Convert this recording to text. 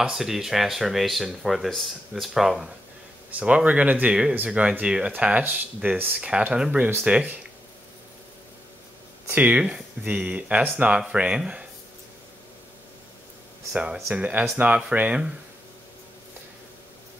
Velocity transformation for this problem. So what we're going to do is we're going to attach this cat on a broomstick to the S0 frame. So it's in the S0 frame.